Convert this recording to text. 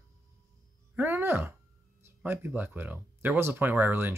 I don't know. It might be Black Widow. There was a point where I really enjoyed.